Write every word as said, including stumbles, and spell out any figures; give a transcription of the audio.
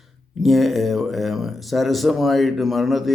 സരസമായിട്ട് മരണത്തെ.